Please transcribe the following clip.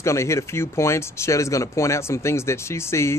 Going to hit a few points. Shelly's going to point out some things that she sees.